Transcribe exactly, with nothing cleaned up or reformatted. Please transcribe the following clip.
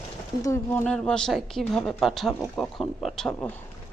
দুই বোনের বাসায় কিভাবে পাঠাবো, কখন পাঠাবো?